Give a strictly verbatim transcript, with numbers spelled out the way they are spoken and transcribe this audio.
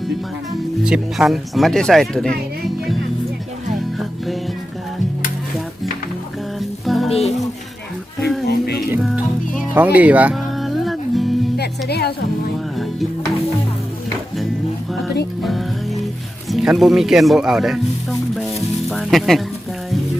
สิบพันเอามาที่ใส่ตัวนี้ ดี ท้องดีปะ แบตจะได้เอาสองหน่วย เอาตัวนี้ คันบ่มีเกณฑ์บ่เอาเด้ ต้องแบ่งปันน้ำใจ